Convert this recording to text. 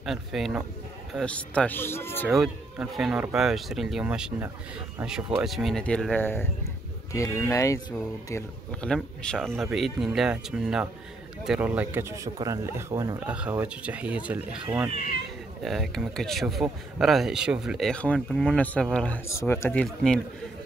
2016 9 2024. اليوم شنا غنشوفوا اثمنه ديال الماعز وديال الغنم ان شاء الله بإذن الله. نتمنى ديروا اللايكات وشكرا للاخوان والأخوات وتحية للاخوان. كما كتشوفوا راه شوف الاخوان بالمناسبة راه السويقه ديال الاثنين.